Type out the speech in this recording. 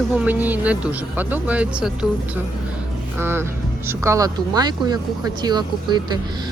Мені не дуже подобається тут. Шукала ту майку, яку хотіла купити.